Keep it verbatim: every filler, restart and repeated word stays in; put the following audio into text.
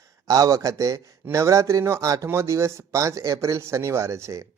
આ વખતે નવરાત્રિનો આઠમો દિવસ પાંચ એપ્રિલ શનિવારે છે.